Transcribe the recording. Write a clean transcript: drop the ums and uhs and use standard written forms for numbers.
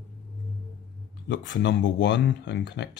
Look for number 1 and connect